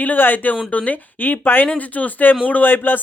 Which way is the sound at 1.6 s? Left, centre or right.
Left.